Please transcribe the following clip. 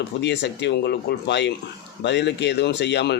புதிய சக்தி உங்களுக்குள் பாயும். பதிலுக்கு எதுவும் செய்யாமல்.